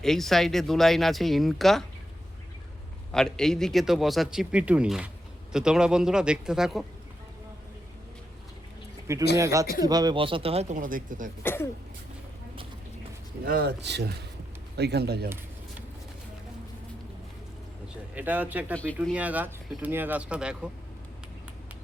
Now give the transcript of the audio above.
এই সাইডে দু লাইন আছে ইনকা, আর এই দিকে তো বসাচ্ছি পিটুনিয়া। তো তোমরা বন্ধুরা দেখতে থাকো পিটুনিয়া গাছ কিভাবে বসাতে হয়, তোমরা দেখতে থাকো। আচ্ছা, ওইখানটা যাও। আচ্ছা, এটা হচ্ছে একটা পিটুনিয়া গাছ। পিটুনিয়া গাছটা দেখো।